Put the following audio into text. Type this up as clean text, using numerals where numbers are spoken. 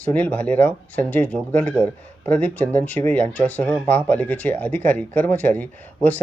सुनील भालेराव, संजय जोगदंडकर, प्रदीप चंदनशिवे यांच्यासह महापालिकेचे अधिकारी, कर्मचारी व.